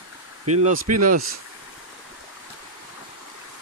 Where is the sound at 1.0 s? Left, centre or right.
Right.